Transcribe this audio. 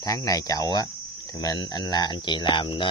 Tháng này chậu á thì mình anh chị làm.